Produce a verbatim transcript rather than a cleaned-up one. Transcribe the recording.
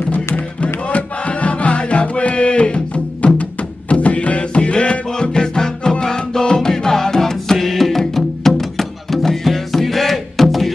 Me voy para Mayagüez. Sire, sire, porque están tocando mi balancín. Sire, sire.